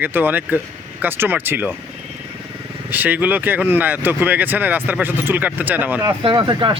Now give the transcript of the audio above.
আগে তো অনেক কাস্টমার ছিল, সেইগুলোকে এখন না তো কমে গেছে না? রাস্তার পাশে তো চুল কাটতে চায় না মানুষ। রাস্তার পাশে।